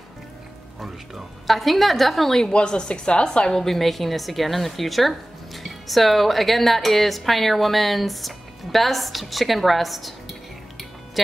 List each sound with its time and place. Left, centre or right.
1.5 s speech: centre
2.4 s a woman's voice: left
3.6 s speech: centre